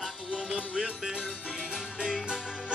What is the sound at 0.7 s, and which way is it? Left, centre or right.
Music, right.